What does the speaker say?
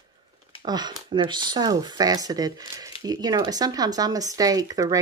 Oh, and they're so faceted. You know, sometimes I mistake the